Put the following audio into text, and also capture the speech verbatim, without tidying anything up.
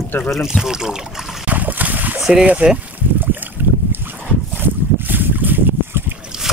একটা পেলাম ছোট, ছিঁড়ে গেছে।